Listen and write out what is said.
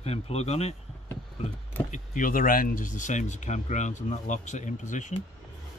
Pin plug on it, but the other end is the same as the campgrounds, and that locks it in position.